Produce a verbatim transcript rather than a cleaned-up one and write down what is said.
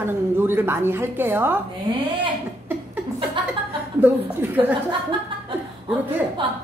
하는 요리를 많이 할게요. 네. 너무 웃길 거야. 이렇게.